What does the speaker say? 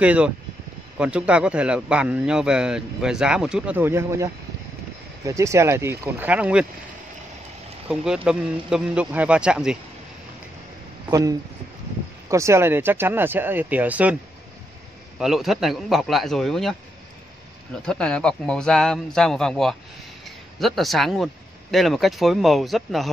Ok rồi. Còn chúng ta có thể là bàn nhau về giá một chút nữa thôi nhé các bác nhé. Về chiếc xe này thì còn khá là nguyên, không có đâm đụng hay va chạm gì. Còn con xe này thì chắc chắn là sẽ tỉa sơn. Và nội thất này cũng bọc lại rồi các bác nhé. Nội thất này là bọc màu da màu vàng bò, rất là sáng luôn. Đây là một cách phối màu rất là hợp.